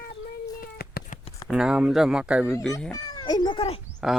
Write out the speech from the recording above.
અને આમ જો મકાઈ બીબી છે. એમ ન કરાય. હા.